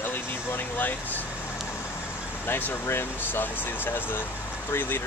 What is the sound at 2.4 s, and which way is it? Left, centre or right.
Speech, left.